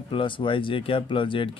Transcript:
Plus y j cap plus z.